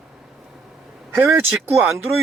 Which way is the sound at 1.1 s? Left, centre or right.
Right.